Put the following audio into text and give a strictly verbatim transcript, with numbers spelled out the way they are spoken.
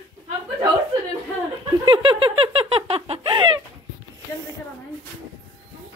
हम कुछ और सुने ना। चल।